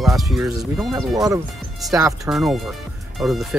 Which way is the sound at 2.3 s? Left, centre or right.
Centre.